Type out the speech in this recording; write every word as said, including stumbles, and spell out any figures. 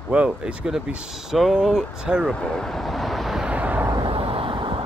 Well, it's gonna be so terrible.